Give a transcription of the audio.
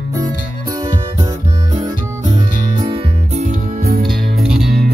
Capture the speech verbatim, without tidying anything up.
(no speech)